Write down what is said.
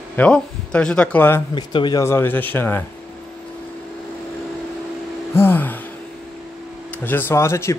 Jo, takže takhle bych to viděl za vyřešené. Takže svářeči.